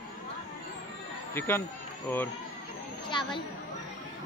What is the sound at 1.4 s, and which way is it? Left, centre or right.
Speech, centre.